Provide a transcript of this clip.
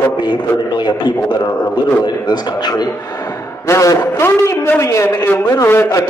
Of the 30 million people that are illiterate in this country. There are 30 million illiterate.